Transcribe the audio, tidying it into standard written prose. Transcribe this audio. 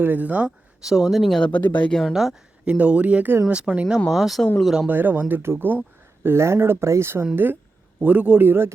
இதுதான். ஸோ வந்து நீங்கள் அதை பற்றி பயக்க வேண்டாம். இந்த ஒரு ஏக்கர் இன்வெஸ்ட் பண்ணிங்கன்னா மாதம் உங்களுக்கு ஒரு 50,000 வந்துட்டுருக்கும். லேண்டோட ப்ரைஸ் வந்து 1 கோடி ரூபா.